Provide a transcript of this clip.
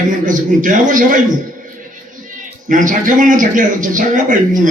আপনার কাছে কোন টাকা পয়সা পাইব না, টাকা বানা থাকলে তো টাকা পাইব না।